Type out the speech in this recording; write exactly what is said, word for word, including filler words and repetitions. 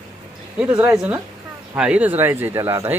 इथंच राहायचं ना? हा, इथंच राहायचंय त्याला आता. हे.